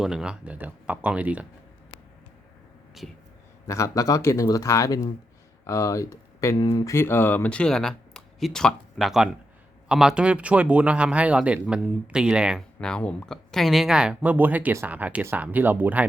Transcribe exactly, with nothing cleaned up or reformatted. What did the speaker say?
ตัวหนึ่งเนาะเดี๋ยวเดี๋ยวปรับกล้องให้ดีก่อน โอเค นะครับ แล้วก็เกรดหนึ่งสุดท้ายเป็นเอ่อเป็นเอ่อมันชื่ออะไรนะ Hit Shot Dragon เอามาช่วยช่วย boost เนาะทำให้ลอเดตมันตีแรงนะครับผมก็แค่นี้ง่ายๆเมื่อ boost ให้เกรดสามหาเกรดสามที่เรา boost ให้